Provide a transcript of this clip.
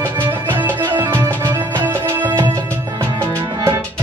(no speech)